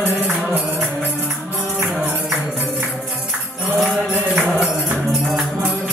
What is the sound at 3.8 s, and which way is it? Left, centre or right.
Music, centre.